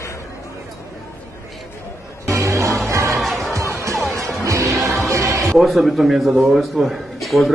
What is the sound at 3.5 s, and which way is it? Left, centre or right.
Music, right.